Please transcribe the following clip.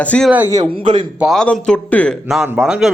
ரசிகர்களாகிய உங்களின் பாதம் தொட்டு நான் வணங்க.